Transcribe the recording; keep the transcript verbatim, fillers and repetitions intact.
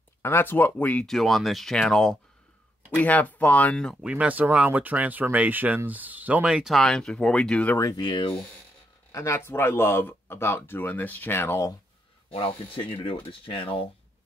And that's what we do on this channel. We have fun, we mess around with transformations so many times before we do the review. And that's what I love about doing this channel, what I'll continue to do with this channel.